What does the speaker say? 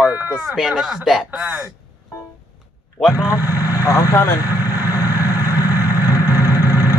The Spanish Steps. Hey. What, Mom? Oh, I'm coming.